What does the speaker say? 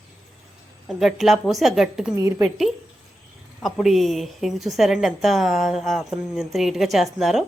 గట్లా పోసి ఆ గట్టుకు నీరు పెట్టి అప్పుడు ఇది చూసారండి ఎంత అతను ఎంత నీట్గా చేస్తున్నారో.